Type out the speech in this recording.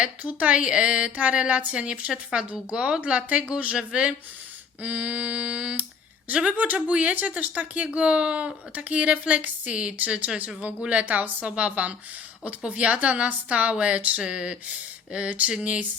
Tutaj ta relacja nie przetrwa długo, dlatego że wy potrzebujecie też takiej refleksji, czy w ogóle ta osoba wam odpowiada na stałe, czy nie.